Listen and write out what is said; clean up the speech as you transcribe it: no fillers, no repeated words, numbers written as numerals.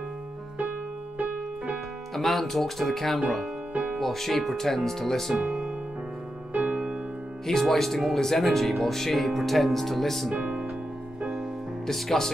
A man talks to the camera while she pretends to listen. He's wasting all his energy while she pretends to listen. Discussing.